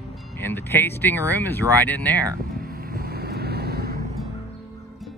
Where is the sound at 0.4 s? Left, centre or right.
Centre.